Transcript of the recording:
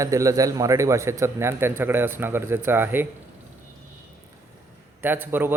दिलं जाईल. मराठी भाषेचं ज्ञान त्यांच्याकडे असणं गरजेचं आहे. त्याचबरोबर.